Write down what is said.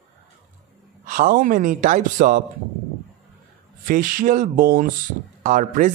How many types of facial bones are present?